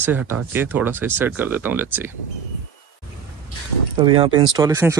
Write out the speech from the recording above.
से हटा के थोड़ा सा इस साइड कर देता हूँ, let's see. तो अभी यहाँ पे इंस्टॉलेशन।